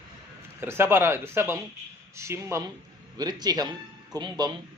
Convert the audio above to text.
ரிஷபம், சிம்மம், விருச்சிகம், கும்பம்,